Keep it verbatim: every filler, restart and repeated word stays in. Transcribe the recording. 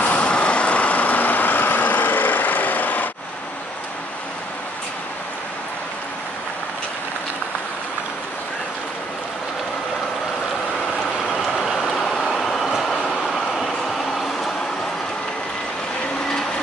(no speech)